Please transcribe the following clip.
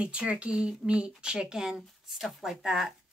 Turkey, meat, chicken, stuff like that.